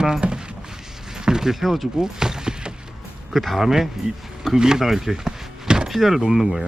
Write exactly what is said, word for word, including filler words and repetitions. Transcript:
하나 이렇게 세워주고 그 다음에 그 위에다가 이렇게 피자를 놓는 거예요.